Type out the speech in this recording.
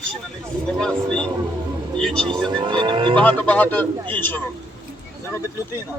На них слова свої, б'ючись один з одним, і багато-багато іншого. Це робить людина.